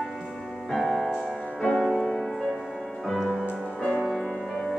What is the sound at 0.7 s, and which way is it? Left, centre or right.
Music, centre.